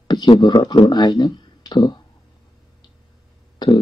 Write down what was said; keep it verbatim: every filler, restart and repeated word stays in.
ប្រជាពលរដ្ឋខ្លួនឯងហ្នឹងក៏ធ្វើ។